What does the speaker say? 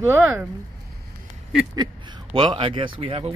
Good. Well, I guess we have a